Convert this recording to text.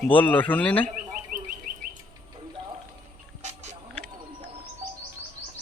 বললো, শুনলি না?